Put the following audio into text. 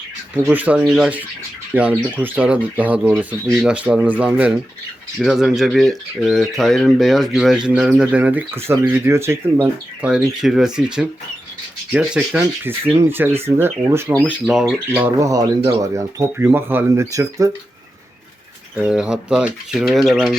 Bu kuşların ilaç, yani bu kuşlara daha doğrusu bu ilaçlarınızdan verin. Biraz önce bir Tahir'in beyaz güvercinlerinde denedik. Kısa bir video çektim ben Tahir'in kirvesi için. Gerçekten pisliğin içerisinde oluşmamış larva halinde var. Yani top yumak halinde çıktı. Hatta kirveye de ben